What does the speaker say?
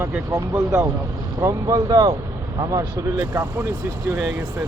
আমাকে কম্বল দাও, কম্বল দাও, আমার শরীরে কাঁপুনি সৃষ্টি হয়ে গেছে।